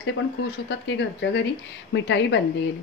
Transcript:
ते पण खुश होतात की घरच्या घरी मिठाई बनली गेली.